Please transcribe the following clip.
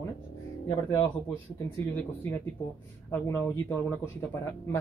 Y la parte de abajo, pues utensilios de cocina, tipo alguna ollita o alguna cosita para más.